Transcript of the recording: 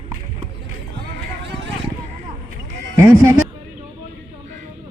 ഈ സമയം.